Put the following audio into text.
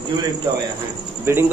ইউলিপটা ভাইয়া, হ্যাঁ। ব্রিডিং।